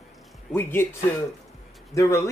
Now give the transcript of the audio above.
We get to the release.